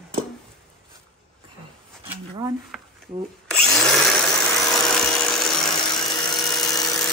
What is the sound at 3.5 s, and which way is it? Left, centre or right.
Drill, centre.